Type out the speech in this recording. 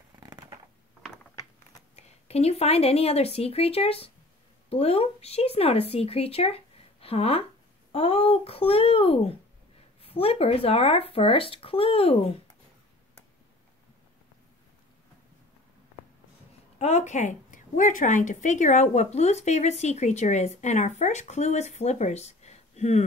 Can you find any other sea creatures? Blue, she's not a sea creature. Huh? Oh, clue! Flippers are our first clue. Okay, we're trying to figure out what Blue's favorite sea creature is, and our first clue is flippers.